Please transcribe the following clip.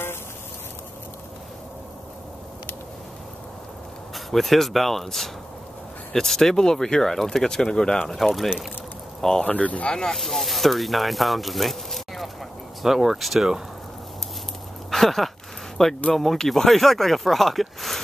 With his balance, it's stable over here. I don't think it's going to go down. It held me. All 139 pounds with me. That works too. Like little monkey boy, you look like a frog.